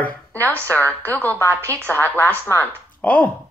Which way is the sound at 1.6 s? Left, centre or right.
Right.